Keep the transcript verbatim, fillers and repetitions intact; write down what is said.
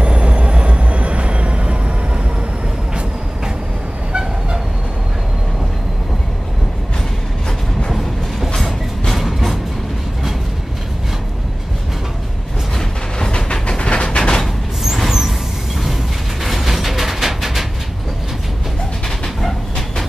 (no speech)